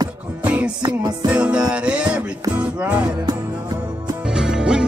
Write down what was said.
Convincing myself that everything's right and I'm not. When